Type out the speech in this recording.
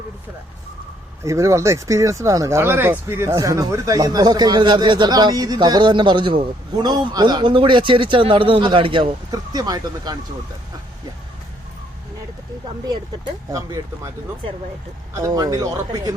ഇവര് വളരെ എക്സ്പീരിയൻസ്ഡ് ആണ്. കാരണം വളരെ experienced ആണ്. ഒരു തൈ നമ്മളൊക്കെ ഇങ്ങനെ ചർച്ച ചിലപ്പോ അതാണ് ഇതിന്റെ കവർ തന്നെ പറഞ്ഞു പോകും. ഗുണവും അതാണ്. ഒന്നുകൂടി ആ ചെരിച്ച നടന്നൊന്ന് കാണിക്കാവോ? കൃത്യമായിട്ടൊന്ന് കാണിച്ചു കൊടുത്താൽ. ഇങ്ങനെ എടുത്തിട്ട് ഈ കമ്പി എടുത്തിട്ട് കമ്പി എടുത്ത് മാറ്റുന്നു. ചെറുതായിട്ട് അത് മണ്ണിൽ ഉറപ്പിക്കുന്നു.